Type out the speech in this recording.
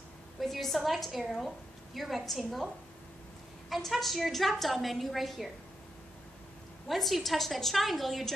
with your select arrow your rectangle and touch your drop-down menu right here. Once you've touched that triangle, your